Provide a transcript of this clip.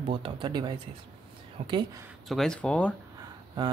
Both of the devices. Okay, so guys, for